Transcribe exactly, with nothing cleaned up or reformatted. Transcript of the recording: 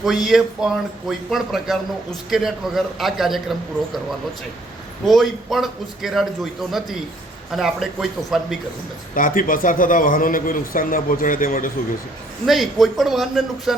કોઈએ પણ કોઈ પણ પ્રકારનો ઉશ્કેરાટ વગર આ કાર્યક્રમ પૂરો કરવાનો છે. કોઈ પણ ઉશ્કેરાટ જોઈતો નથી અને આપણે કોઈ તોફાન બી કરવું નથી. ત્યાંથી પસાર થતા વાહનોને કોઈ નુકસાન ના પહોંચાડે તે માટે શું કહેશો? નહીં, કોઈ પણ વાહનને નુકસાન.